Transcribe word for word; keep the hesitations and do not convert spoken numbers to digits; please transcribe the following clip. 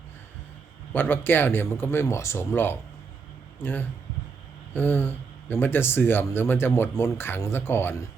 วัดพระแก้วเนี่ยมันก็ไม่เหมาะสมหรอก นะ เออเดี๋ยวมันจะเสื่อมเดี๋ยวมันจะหมดมนต์ขลังซะก่อน